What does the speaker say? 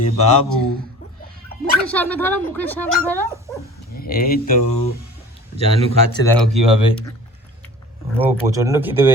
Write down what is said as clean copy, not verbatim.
বাবু মুখের সামনে ধরো, মুখের সামনে ধরো। এই তো জানু খাচ্ছে, দেখো কিভাবে। ও প্রচন্ড খিদে।